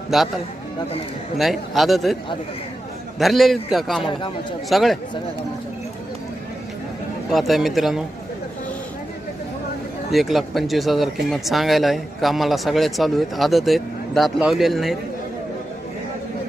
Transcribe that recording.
दाताला नाही, आदत आहेत. धरलेले आहेत का कामाला सगळे? पाहताय मित्रांनो, 1,25,000 किंमत सांगायला आहे. कामाला सगळे चालू आहेत, आदत आहेत, दात लावलेले नाहीत.